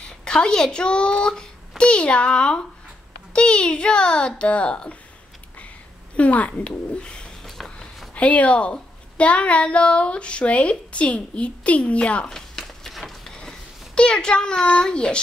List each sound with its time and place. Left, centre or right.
0.0 s a child's voice: left
6.1 s speech: left
7.0 s bird: left
7.4 s walk: centre
8.1 s speech: left
12.3 s a sound: centre
13.3 s a sound: left